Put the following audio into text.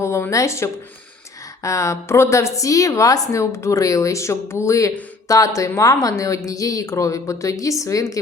Головне, щоб продавці вас не обдурили, щоб були тато і мама не однієї крові, бо тоді свинки.